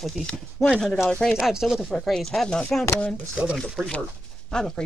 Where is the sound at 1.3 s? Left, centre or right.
Centre.